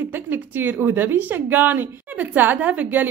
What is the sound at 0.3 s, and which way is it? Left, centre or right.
A woman's voice, right.